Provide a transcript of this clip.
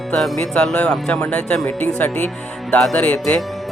तर मी चाललो आहे आमच्या मंडळाच्या मीटिंगसाठी दादर येथे.